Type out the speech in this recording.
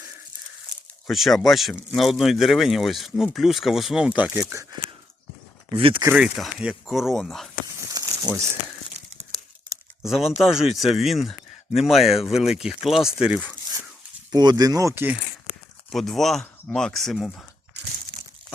Хоча, бачимо, на одній деревині ось, ну, плюска в основному так, як відкрита, як корона. Ось. Завантажується він, не має великих кластерів, поодинокі, по два максимум.